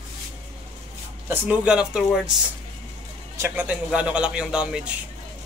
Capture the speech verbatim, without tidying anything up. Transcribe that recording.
Nasunugan afterwards. Check natin kung gaano kalaki yung damage.